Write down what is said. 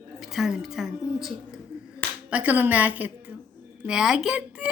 Bir tane, bir tane. Bunu çektim. Bakalım, merak ettim. Merak ettim.